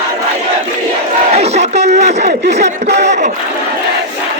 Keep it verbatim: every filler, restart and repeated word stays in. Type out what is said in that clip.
এই সকল লাশের হিসাব করো।